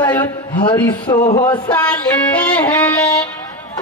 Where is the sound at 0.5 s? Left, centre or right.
Centre.